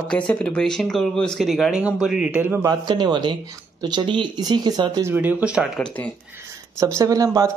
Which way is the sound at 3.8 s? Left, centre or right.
Right.